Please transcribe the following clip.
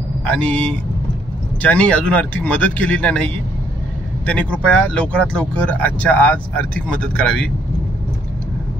आणि ज्यांनी अजून आर्थिक मदत केलेली नाही त्यांनी कृपया लवकरात लवकर आजच्या आज आर्थिक मदत करावी.